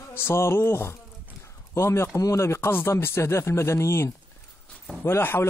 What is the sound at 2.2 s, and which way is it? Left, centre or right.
Speech, left.